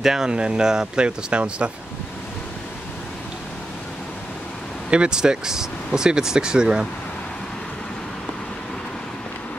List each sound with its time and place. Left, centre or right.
0.0 s speech: centre
4.9 s speech: centre